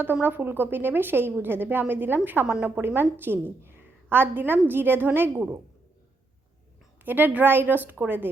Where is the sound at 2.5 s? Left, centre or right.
Right.